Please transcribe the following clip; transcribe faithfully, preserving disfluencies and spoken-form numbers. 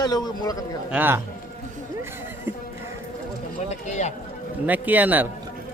मुलाखत घ्या. हा, नक्की येणार.